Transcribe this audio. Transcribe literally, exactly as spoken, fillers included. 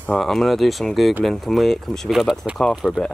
Alright, I'm gonna do some Googling. Can we, can, should we go back to the car for a bit?